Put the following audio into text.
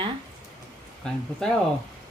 Kain po tayo.